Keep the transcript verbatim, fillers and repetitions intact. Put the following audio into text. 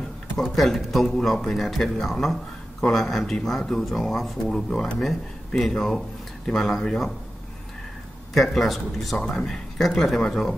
ကတ်သုံးခုလောက်ပညာထည့်လို့ရအောင်နော်။ Column empty မှာသူ့ကိုကျွန်တော်ကလေးလို့ပြောလိုက်မယ်။ပြီးရင်ကျွန်တော်ဒီမှာလာပြီးတော့ card class ကိုတည်ဆောက်လိုက်မယ်။ Card class ထဲမှာကျွန်တော်